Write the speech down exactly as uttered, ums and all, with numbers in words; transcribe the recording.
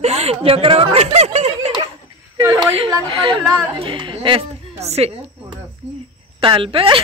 Yo creo que... Lo voy inflando para los lados. Es, sí. Tal vez.